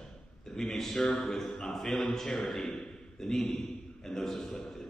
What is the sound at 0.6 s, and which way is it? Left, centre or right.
A man's voice, centre.